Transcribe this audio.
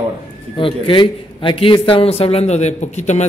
Hora, si tú quieres. Ok, aquí estamos hablando de poquito más.